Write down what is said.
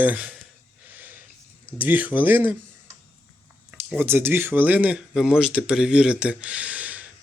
2 хвилини. От за 2 хвилини ви можете перевірити.